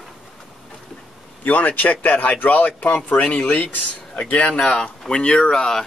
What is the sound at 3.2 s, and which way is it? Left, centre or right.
Speech, left.